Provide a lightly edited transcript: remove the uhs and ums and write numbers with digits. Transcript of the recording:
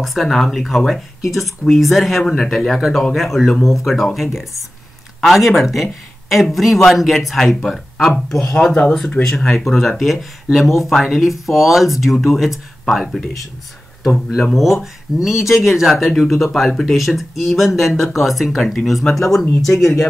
का नाम लिखा हुआ है कि जो स्क्वीजर है वो नटालिया का डॉग है और लोमोव का डॉग है गेस। आगे बढ़ते हैं। Everyone gets hyper. अब बहुत ज्यादा सिचुएशन हाइपर हो जाती है। Lomov finally falls due to its palpitations. तो लमोव नीचे गिर जाता है due to the palpitations. Even then the cursing continues. मतलब वो नीचे गिर गया।